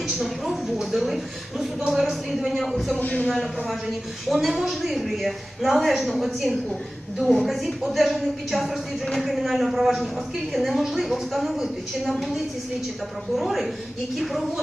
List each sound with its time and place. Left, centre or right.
0.2 s a sound: centre
1.9 s speech: centre
3.0 s a man's voice: left
3.2 s a woman's voice: centre
13.3 s a woman's voice: centre